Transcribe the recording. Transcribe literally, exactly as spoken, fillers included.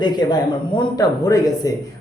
দেখে ভাই আমার মনটা ভরে গেছে।